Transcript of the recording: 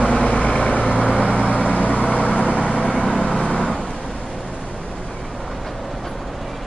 (no speech)